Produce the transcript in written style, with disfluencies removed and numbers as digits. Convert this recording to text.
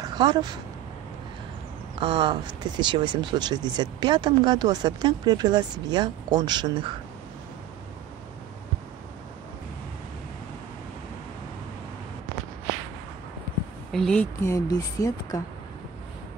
Архаров, а в 1865 году особняк приобрела семья Коншиных. Летняя беседка.